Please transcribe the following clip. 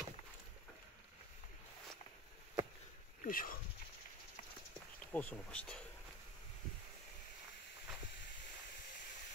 よいしょ。ちょっとホース伸ばして。